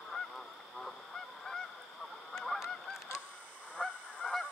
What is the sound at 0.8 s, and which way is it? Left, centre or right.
Honk, centre.